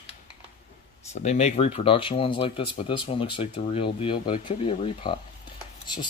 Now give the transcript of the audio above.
So they make reproduction ones like this, but this one looks like the real deal, but it could be a repop. It's just